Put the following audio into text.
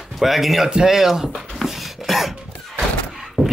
Wagging your tail.